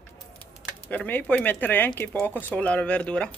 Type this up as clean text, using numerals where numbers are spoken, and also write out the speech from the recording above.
Per me puoi mettere anche poco solo la verdura.